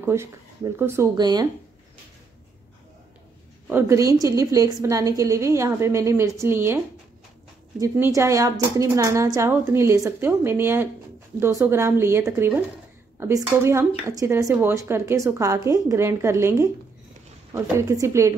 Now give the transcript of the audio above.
खुश्क बिल्कुल सूख गए हैं। और green chilli flakes बनाने के लिए भी यहाँ पे मैंने मिर्च ली है। जितनी चाहे आप जितनी बनाना चाहो उतनी ले सकते हो। मैंने यह 200 ग्राम ली है तकरीबन। अब इसको भी हम अच्छी तरह से वॉश करके सुखा के ग्राइंड कर लेंगे और फिर किसी प्लेट।